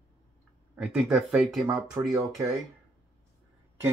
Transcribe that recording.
I think that fade came out pretty okay. Can't